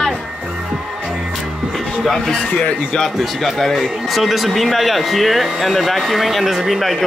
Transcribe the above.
You got this, kid. You got this. You got that A. So there's a beanbag out here, and they're vacuuming, and there's a beanbag.